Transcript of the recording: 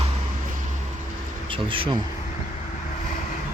Çalışıyor mu?